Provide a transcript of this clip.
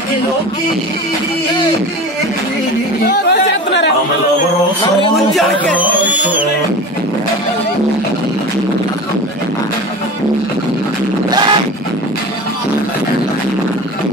I'm a lover also.